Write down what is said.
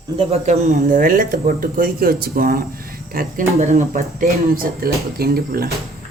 இந்த பக்கம் அந்த வெல்லத்தை போட்டு கொதிக்க வச்சுக்குவோம். டக்குன்னு பாருங்கள், 10 நிமிஷத்தில் இப்போ கிண்டி போடலாம்.